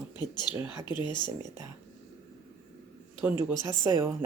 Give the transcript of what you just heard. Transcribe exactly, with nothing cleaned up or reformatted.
배치를 하기로 했습니다. 돈 주고 샀어요.